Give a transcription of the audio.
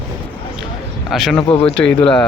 আসন্ন পবিত্র ঈদুল